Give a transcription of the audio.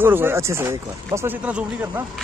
अच्छे से एक बार। बस बस इतना जूम नहीं करना।